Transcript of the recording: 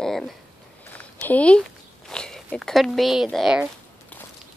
And it could be there.